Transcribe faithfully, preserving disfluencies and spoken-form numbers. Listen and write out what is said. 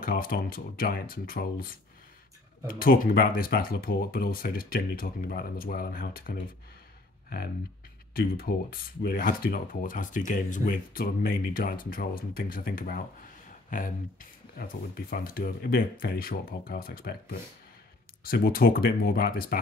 Podcast on sort of giants and trolls, talking about this battle report, but also just generally talking about them as well and how to kind of um, do reports, really, how to do not reports, how to do games with sort of mainly giants and trolls and things to think about. Um, I thought it would be fun to do. It'd be a fairly short podcast, I expect, but so we'll talk a bit more about this battle.